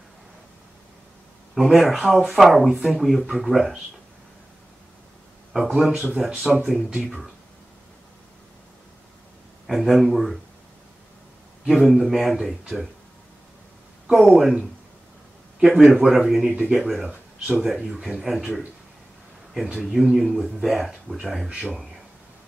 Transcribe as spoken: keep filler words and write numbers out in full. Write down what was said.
No matter how far we think we have progressed, a glimpse of that something deeper. And then we're given the mandate to go and get rid of whatever you need to get rid of so that you can enter into union with that which I have shown you.